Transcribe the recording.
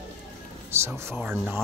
So far, not